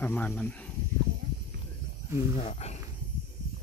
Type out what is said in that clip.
ประมาณนั้น นี่ก็